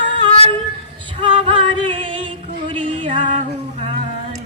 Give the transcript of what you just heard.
সবারে করিয়া আহ্বান।